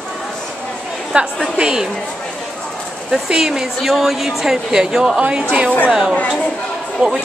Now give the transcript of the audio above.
That's the theme. The theme is your utopia, your ideal world. What would